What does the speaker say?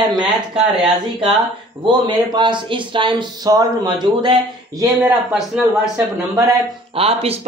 Math का, रियाजी का, वो मेरे पास इस टाइम सॉल्व मौजूद है। ये मेरा personal WhatsApp number है, आप इस पर।